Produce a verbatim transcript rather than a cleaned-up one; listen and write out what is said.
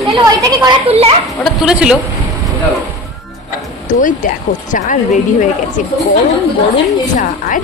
তাহলে ওইটাকে করে তুললে? ওটা তুলেছিল। তো ওই দেখো চা রেডি হয়ে গেছে, গরম গরম চা। আর।